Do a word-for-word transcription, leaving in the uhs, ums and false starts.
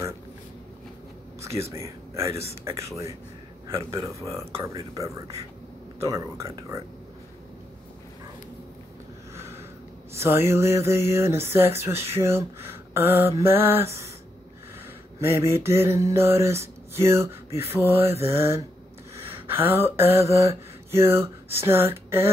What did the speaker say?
Excuse me, I just actually had a bit of a carbonated beverage. Don't worry about what kind, alright? Saw you leave the unisex restroom a mess. Maybe didn't notice you before then. However, you snuck in.